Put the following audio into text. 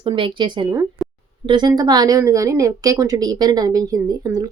Bake చేశాను. Dress అంతా బాగానే ఉంది కానీ నెక్కే కొంచెం డీప్ అయినట్టు అనిపించింది. అందులో.